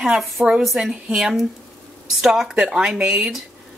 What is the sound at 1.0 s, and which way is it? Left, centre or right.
Speech, right.